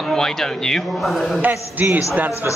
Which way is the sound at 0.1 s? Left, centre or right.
Centre.